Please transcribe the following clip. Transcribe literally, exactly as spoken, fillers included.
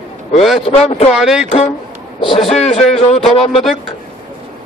Ve etmemtu aleykum, sizin üzerinize onu tamamladık.